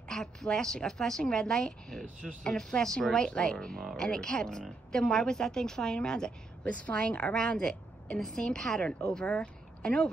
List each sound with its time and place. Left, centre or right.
0.1 s speech: centre